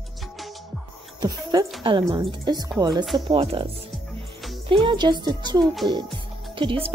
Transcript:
The fifth element is called the supporters. They are just the two birds. Could you spot